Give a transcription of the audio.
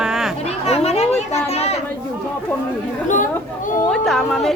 สวัสดีค่ะมาด้านนี้ค่ะ ตาน่าจะมาอยู่พ่อพรหมหลีด โอ้ยตามมาไม่